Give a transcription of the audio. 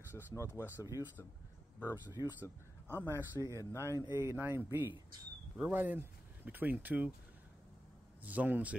Texas, northwest of Houston, burbs of Houston. I'm actually in 9A, 9B. We're right in between two zones here.